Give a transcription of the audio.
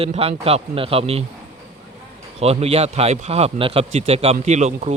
ดินทางกลับนะครับนี่ ขออนุญาตถ่ายภาพนะครับ กิจกรรมที่โรงครัว